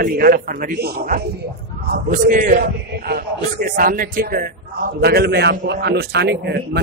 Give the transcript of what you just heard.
11 फरवरी को होगा। उसके सामने ठीक बगल में आपको अनुष्ठानिक।